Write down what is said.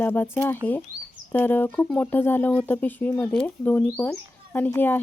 गुलाबाचं आहे. तर खूप मोठं झालं होतं पिशवीमध्ये दोन्ही पण. आणि हे आहे.